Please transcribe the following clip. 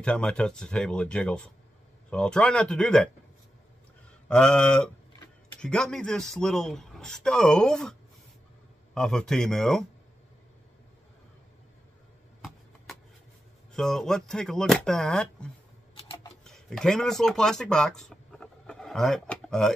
Anytime I touch the table, it jiggles. So I'll try not to do that. She got me this little stove off of Temu. So let's take a look at that. It came in this little plastic box. All right.